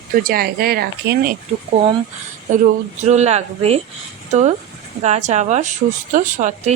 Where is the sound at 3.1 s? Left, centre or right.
Right.